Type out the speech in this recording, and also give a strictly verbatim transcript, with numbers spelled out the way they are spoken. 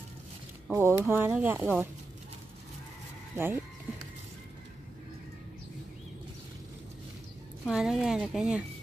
Ôi hoa nó ra rồi. Gãy. Hoa nó ra nè cả nhà.